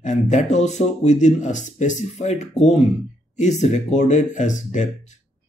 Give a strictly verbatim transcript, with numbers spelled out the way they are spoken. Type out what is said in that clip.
and that also within a specified cone, is recorded as depth.